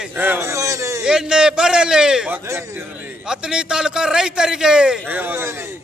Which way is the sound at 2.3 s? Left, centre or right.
Right.